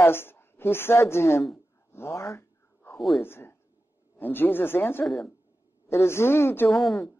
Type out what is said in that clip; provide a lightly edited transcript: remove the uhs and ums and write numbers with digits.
He said to him, "Lord, who is it?" And Jesus answered him, "It is he to whom